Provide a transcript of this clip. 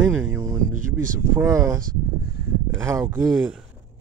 In your windows, you'd be surprised at how good.